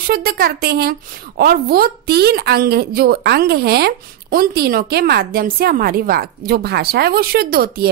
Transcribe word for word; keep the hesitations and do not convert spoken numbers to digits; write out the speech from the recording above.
शुद्ध करते हैं। और वो तीन अंग जो अंग हैं उन तीनों के माध्यम से हमारी वाक जो भाषा है वो शुद्ध होती है।